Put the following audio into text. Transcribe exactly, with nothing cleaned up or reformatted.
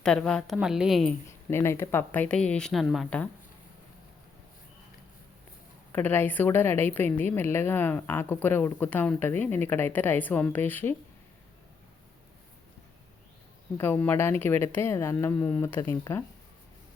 తర్వాత మళ్ళీ నేనైతే పప్పు అయితే చేసిన అనమాట. ఇక్కడ రైస్ కూడా రెడీ అయిపోయింది. మెల్లగా ఆకుకూర ఉడుకుతూ ఉంటుంది. నేను ఇక్కడైతే రైస్ వంపేసి ఇంకా ఉమ్మడానికి పెడితే అన్నం ఉమ్ముతుంది ఇంకా.